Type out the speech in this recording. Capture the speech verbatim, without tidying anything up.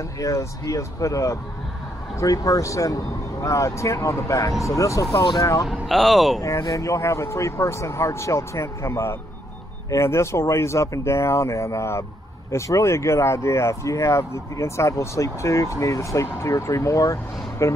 Is he has put a three-person uh, tent on the back. So this will fold out. Oh. And then you'll have a three-person hard shell tent come up. And this will raise up and down, and uh, it's really a good idea. If you have, the inside will sleep two, if you need to sleep two or three more. But